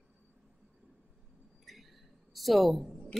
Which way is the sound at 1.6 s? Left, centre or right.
Centre.